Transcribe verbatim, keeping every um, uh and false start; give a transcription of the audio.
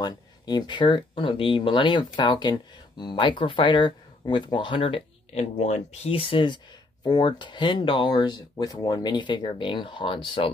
The Imperial, oh no, the Millennium Falcon Microfighter with one hundred and one pieces for ten dollars, with one minifigure being Han Solo.